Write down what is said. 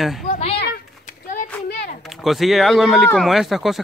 Vaya, yo de primera. Consigue algo, Emily, como estas cosas.